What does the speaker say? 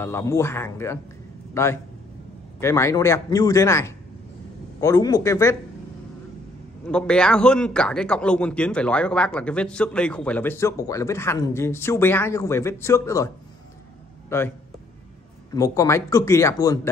Là mua hàng nữa. Đây, cái máy nó đẹp như thế này, có đúng một cái vết nó bé hơn cả cái cọng lông con kiến, phải nói với các bác là cái vết xước đây không phải là vết xước mà gọi là vết hằn chứ, siêu bé chứ không phải vết xước nữa rồi. Đây, một con máy cực kỳ đẹp luôn.